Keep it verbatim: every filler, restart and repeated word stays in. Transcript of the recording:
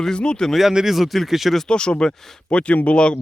Різнути, але я не різав тільки через те, щоб потім була.